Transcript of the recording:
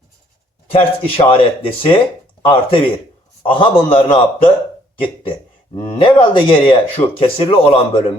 Ters işaretlisi artı 1. Aha bunlar ne yaptı? Gitti. Ne kaldı geriye şu kesirli olan bölüm?